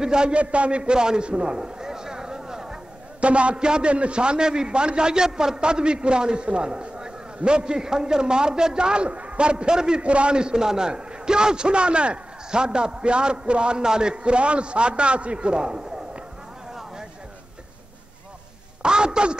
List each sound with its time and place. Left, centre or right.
0.0 s a man's voice: right
0.4 s a sound: right; by 2.8 s centre
3.2 s a man's voice: right
18.8 s a man's voice: right